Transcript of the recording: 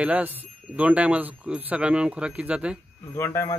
दोन टायमाला सगळा मिळून खुराक किती जाते? दोन टायमाला.